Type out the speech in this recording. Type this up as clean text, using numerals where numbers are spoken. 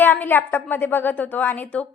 आम्ही लॅपटॉपमध्ये बघत होतो आणि तो.